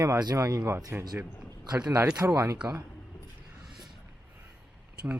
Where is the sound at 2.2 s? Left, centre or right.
Right.